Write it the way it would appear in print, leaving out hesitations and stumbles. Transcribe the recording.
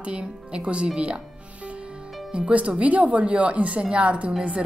E così via. In questo video voglio insegnarti un esercizio.